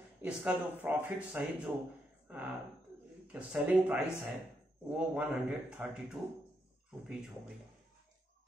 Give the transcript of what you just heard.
इसका जो प्रॉफिट सहित जो सेलिंग प्राइस है वो 132 रुपीज हो गई।